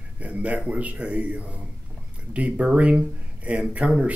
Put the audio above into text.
And that was a deburring and counter.